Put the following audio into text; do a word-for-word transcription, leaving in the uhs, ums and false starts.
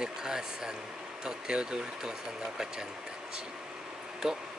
母さんとテオドール島さんの赤ちゃんたちと。